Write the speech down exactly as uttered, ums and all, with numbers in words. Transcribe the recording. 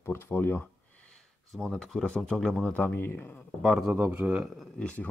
Portfolio z monet, które są ciągle monetami bardzo dobrze, jeśli